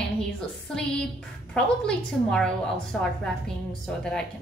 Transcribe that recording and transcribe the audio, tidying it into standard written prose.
And he's asleep. Probably tomorrow I'll start wrapping so that I can